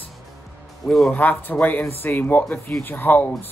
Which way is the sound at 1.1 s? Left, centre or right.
Left.